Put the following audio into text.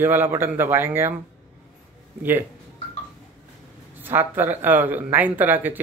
ये वाला बटन दबाएंगे हम, ये 9 तरह के।